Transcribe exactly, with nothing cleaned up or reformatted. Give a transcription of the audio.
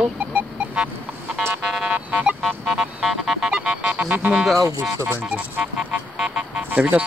Zygmunt August to będzie. Ja witam.